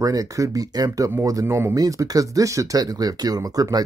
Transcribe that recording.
Brainiac could be amped up more than normal means, because this should technically have killed him. A kryptonite